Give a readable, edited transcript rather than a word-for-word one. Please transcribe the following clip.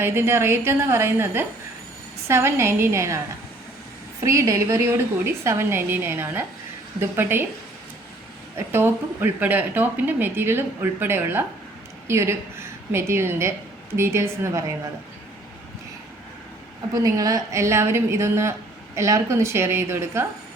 ഇതിന്റെ റേറ്റ് എന്ന് പറയുന്നത് 799 ആണ്. ഫ്രീ ഡെലിവറിയോട് കൂടി 799 ആണ്. ദുപ്പട്ടയും ടോപ്പും ഉൾപ്പെടെ, ടോപ്പിന്റെ മെറ്റീരിയലും ഉൾപ്പെടെയുള്ള ഈ ഒരു മെറ്റീരിയലിന്റെ ഡീറ്റെയിൽസ് എന്ന് പറയുന്നത്. അപ്പോൾ നിങ്ങൾ എല്ലാവരും ഇതൊന്ന് എല്ലാവർക്കും ഒന്ന് ഷെയർ ചെയ്ത് കൊടുക്കുക.